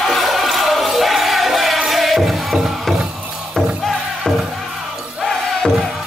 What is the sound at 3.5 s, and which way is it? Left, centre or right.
Music, centre.